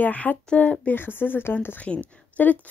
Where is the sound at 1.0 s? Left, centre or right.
Left.